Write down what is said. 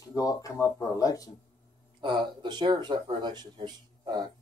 Come up for election. The sheriff's up for election here.